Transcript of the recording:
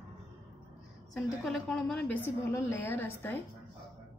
ସେମିତି କଲେ କ'ଣ ମାନେ ବେଶୀ ଭଲ ଲେୟାର ଆସିଥାଏ।